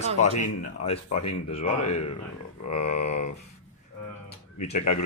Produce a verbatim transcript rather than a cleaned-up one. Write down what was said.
Պահին, այս պահին դժվար է վիճակագրություն։